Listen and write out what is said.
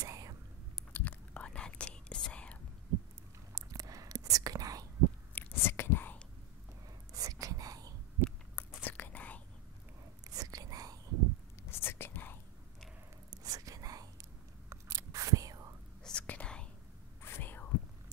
Same. 同じ same. 少ない少ない少ない少ない少ない少ない少ない Few 少ない few.